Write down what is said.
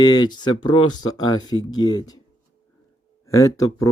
Це просто офигеть. Это просто.